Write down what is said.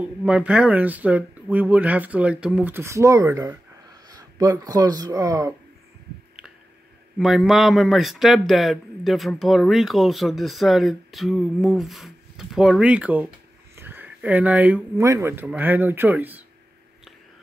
My parents that we would have to like to move to Florida, but because my mom and my stepdad, they're from Puerto Rico, so decided to move to Puerto Rico, and I went with them. I had no choice.